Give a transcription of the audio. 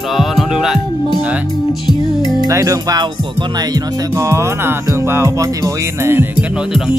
Đó, nó lưu lại. Đấy. Đây, đường vào của con này thì nó sẽ có là đường vào portable in này để kết nối từ đằng.